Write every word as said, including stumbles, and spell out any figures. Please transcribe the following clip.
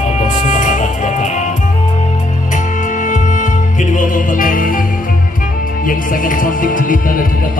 Allah Subhanahu wa Ta'ala. Kedua mempelai yang sangat cantik jelita dan juga.